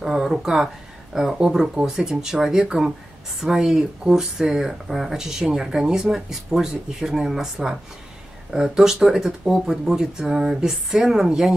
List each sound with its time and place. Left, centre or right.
0.0 s speech: centre
8.7 s speech: centre